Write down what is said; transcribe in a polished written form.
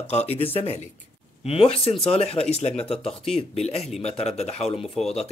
قائد الزمالك. محسن صالح رئيس لجنة التخطيط بالأهلي ما تردد حول مفاوضات.